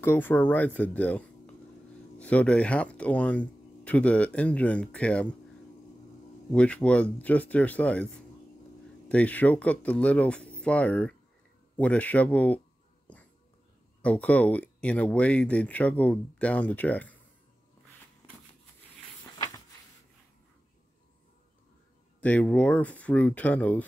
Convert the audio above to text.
Go for a ride, said Dale. So they hopped on to the engine cab, which was just their size. They stroked up the little fire with a shovel of coal, and away they chuggled down the track. They roared through tunnels.